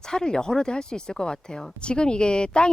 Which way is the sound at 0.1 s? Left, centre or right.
Left.